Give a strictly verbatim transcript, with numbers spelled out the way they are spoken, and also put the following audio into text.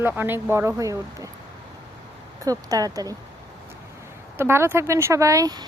অনেক বড় হয়ে উঠবে খুব তাড়াতাড়ি। তো ভালো থাকবেন সবাই।